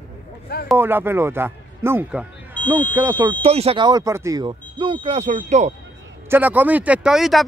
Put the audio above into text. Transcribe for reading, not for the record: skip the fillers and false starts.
La pelota, nunca, nunca la soltó y se acabó el partido. Nunca la soltó. Se la comiste todita.